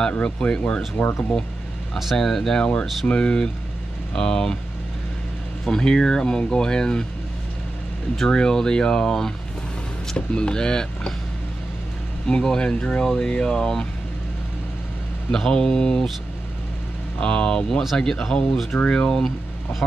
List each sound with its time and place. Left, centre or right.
0.2 s speech: left
2.1 s speech: centre
5.7 s speech: centre
8.3 s speech: centre
12.3 s speech: left
15.3 s speech: centre
17.2 s speech: left